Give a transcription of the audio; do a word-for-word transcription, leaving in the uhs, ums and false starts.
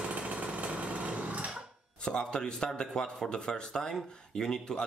So after you start the quad for the first time, you need to